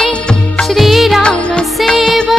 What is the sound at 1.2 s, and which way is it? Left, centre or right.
Music, left.